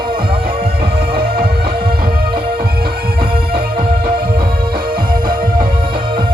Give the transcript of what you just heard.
(no speech)